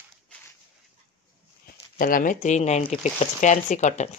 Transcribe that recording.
இதெல்லாமே 395 fancy cotton.